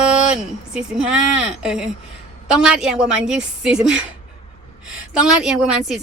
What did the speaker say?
น 45 เออ ต้องลาดเอียงประมาณ20 40ต้องลาดเอียงประมาณ